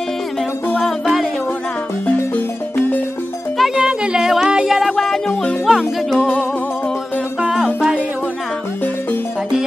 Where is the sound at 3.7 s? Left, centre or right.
Centre.